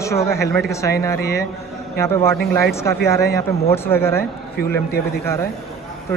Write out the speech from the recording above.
Show होगा, helmet की sign आ रही है, यहाँ पे वार्निंग लाइट्स काफ़ी आ रहे हैं, यहाँ पे मोड्स वगैरह हैं, फ्यूल एम्प्टी अभी दिखा रहा है। तो।